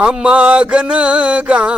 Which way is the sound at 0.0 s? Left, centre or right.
Centre.